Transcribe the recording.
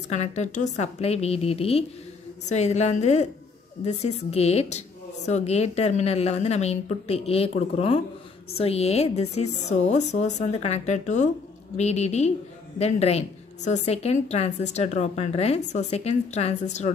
Connected to supply VDD. So இதில் வந்து this is gate. So gate டெர்மினலில் வந்து நம்ம இன்புட் ஏ கொடுக்குறோம். So A, this is source. Source வந்து connected to VDD, then drain. So second transistor draw பண்ணுறேன். So second transistor.